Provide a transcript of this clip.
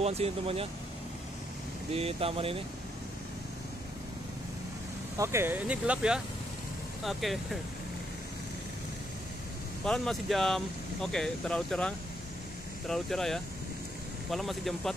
Sini temannya di taman ini. Oke, ini gelap ya. Oke. Padahal masih jam, oke, terlalu cerah. Terlalu cerah ya. Padahal masih jam 4.